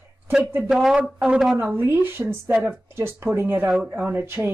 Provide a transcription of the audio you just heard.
Take the dog out on a leash instead of just putting it out on a chain.